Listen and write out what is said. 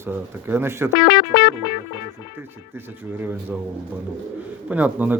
Таке. Я не вважаю, що це дорого для хорошої птиці, 1000 гривень за голуба. Ну, понятно, не.